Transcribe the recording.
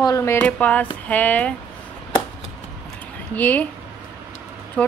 और मेरे पास है ये।